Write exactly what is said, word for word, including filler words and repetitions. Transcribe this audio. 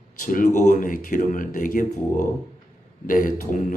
즐거움의 기름을 내게 부어 내 동료.